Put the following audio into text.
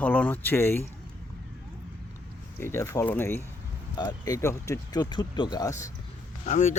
ফলন হচ্ছে এই, এটার ফলন এই। আর এটা হচ্ছে চতুর্থ গাছ। আমি এটা।